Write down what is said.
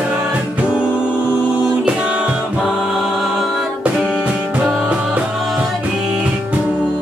Dan dunia mati bagiku.